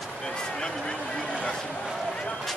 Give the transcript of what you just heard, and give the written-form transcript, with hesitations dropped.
Yes, mi.